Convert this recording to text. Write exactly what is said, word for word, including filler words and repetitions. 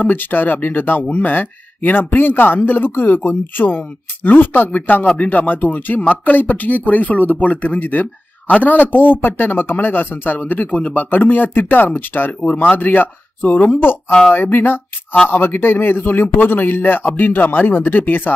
ஆரம்பிச்சிட்டாரு அப்படின்றது தான் உண்மை. ஏன்னா பிரியங்கா அந்த அளவுக்கு கொஞ்சம் லூஸ் டாக் விட்டாங்க அப்படின்ற மாதிரி தோணுச்சு. மக்களை பற்றியே குறை சொல்வது போல தெரிஞ்சுது. அதனால கோவப்பட்ட நம்ம கமலஹாசன் சார் வந்துட்டு கொஞ்சம் கடுமையா திட்ட ஆரம்பிச்சிட்டாரு ஒரு மாதிரியா. ஸோ ரொம்ப எப்படின்னா அவகிட்ட இனிமே எது சொல்லியும் பிரயோஜனம் இல்லை அப்படின்ற மாதிரி வந்துட்டு பேச.